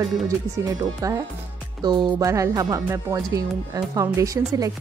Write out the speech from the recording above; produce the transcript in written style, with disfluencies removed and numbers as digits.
भी मुझे किसी ने टोका है। तो बहरहाल अब मैं पहुंच गई हूँ फाउंडेशन सेलेक्ट।